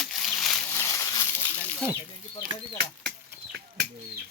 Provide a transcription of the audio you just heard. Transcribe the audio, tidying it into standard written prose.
त्यांची प्रसादी करा.